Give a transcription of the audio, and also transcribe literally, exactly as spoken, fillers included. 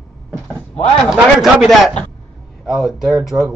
Why? I'm not gonna copy that. Oh, they're drug.